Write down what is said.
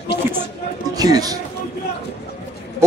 200. 200.